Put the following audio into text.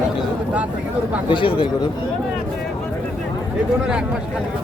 দেশি জাতের গরু।